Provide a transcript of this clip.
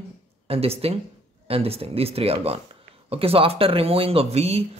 and this thing and this thing. These three are gone. Okay, so after removing a V,